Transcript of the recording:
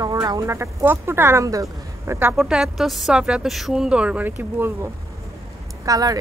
চওড়া, ওড়নাটা কতটা আরামদায়ক, মানে কাপড়টা এত সফট, এত সুন্দর, মানে কি বলবো। কালার।